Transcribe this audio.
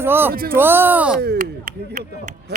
좋아 좋아.